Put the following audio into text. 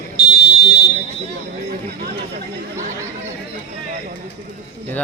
এরা।